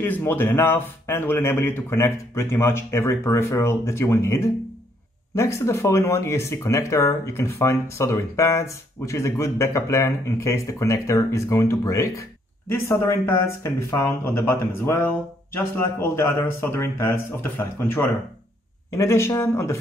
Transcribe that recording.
is more than enough and will enable you to connect pretty much every peripheral that you will need. Next to the 4-in-1 ESC connector, you can find soldering pads, which is a good backup plan in case the connector is going to break. These soldering pads can be found on the bottom as well, just like all the other soldering pads of the flight controller. In addition, on the